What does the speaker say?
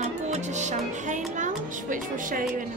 Our gorgeous champagne lounge, which we'll show you in a